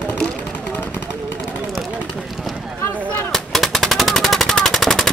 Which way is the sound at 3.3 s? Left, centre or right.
Centre.